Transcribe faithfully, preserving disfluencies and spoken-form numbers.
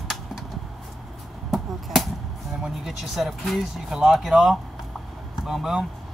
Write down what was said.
Okay. And then when you get your set of keys, you can lock it all. Boom, boom.